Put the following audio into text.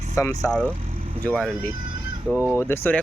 સમસાળો જોવા નથી. તો દોસ્તો.